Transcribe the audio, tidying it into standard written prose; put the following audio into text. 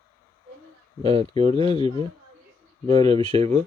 Evet, gördüğünüz gibi böyle bir şey bu.